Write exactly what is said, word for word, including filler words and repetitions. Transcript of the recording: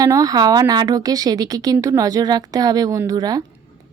যেন হাওয়া না ঢোকে সেদিকে কিন্তু নজর রাখতে হবে বন্ধুরা।